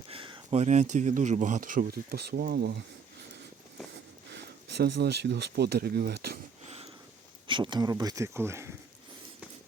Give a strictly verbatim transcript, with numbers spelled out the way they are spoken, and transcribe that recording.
Варіантів є дуже багато, що би тут пасувало. Все залежить від господаря бювету. Що там робити і коли.